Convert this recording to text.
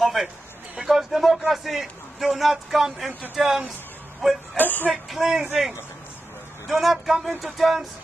Of it. Because democracy do not come into terms with ethnic cleansing, do not come into terms.